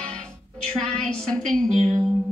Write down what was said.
Try something new.